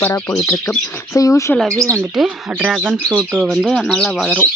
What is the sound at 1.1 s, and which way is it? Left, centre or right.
Speech, left.